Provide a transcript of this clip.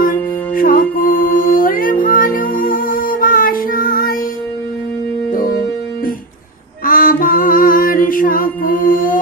সকল ভালোবাসায়, তো আমার সকল।